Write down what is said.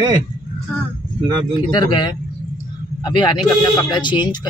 किधर गए? अभी आने का अपना कपड़ा चेंज कर।